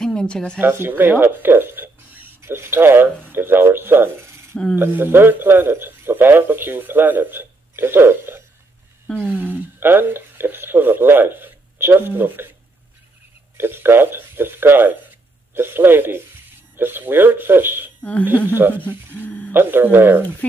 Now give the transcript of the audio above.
생명체가 살 수 As you may 있고요. Have guessed, the star is our sun. And the third planet, the barbecue planet, is Earth. And it's full of life. Just look. It's got this guy, this lady, this weird fish, pizza, underwear.